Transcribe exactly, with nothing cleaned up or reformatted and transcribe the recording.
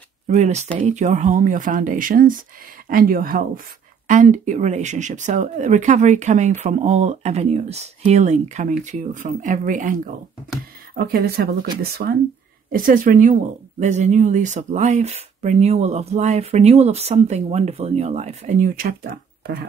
real estate, your home, your foundations, and your health and relationships. So recovery coming from all avenues, healing coming to you from every angle. Okay, let's have a look at this one. It says renewal. There's a new lease of life, renewal of life, renewal of something wonderful in your life, a new chapter, perhaps.